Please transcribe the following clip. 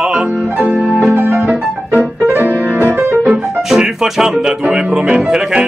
Ci facciam da due promettere che.